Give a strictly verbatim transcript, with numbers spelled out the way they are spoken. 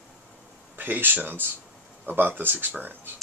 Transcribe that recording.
patients about this experience.